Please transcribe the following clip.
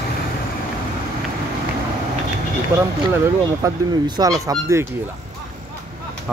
උපරම් කරලා බැලුවා මොකද්ද මේ විශාල ශබ්දය කියලා.